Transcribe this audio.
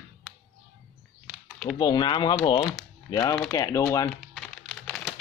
ลูกโป่งน้ำครับผม เดี๋ยวมาแกะดูกัน